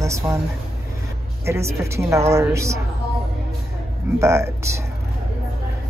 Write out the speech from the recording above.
This one, it is $15, but